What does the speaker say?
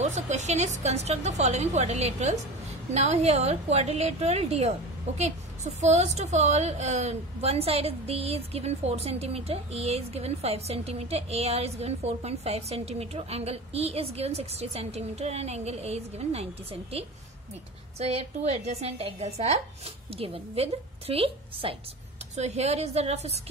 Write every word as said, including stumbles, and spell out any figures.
So question is, construct the following quadrilaterals. Now here quadrilateral deer. Okay, so first of all, uh, one side is D is given four centimeter, E A is given five centimeter, A R is given four point five centimeter, angle E is given sixty centimeter and angle A is given ninety centimeter. So here two adjacent angles are given with three sides. So here is the rough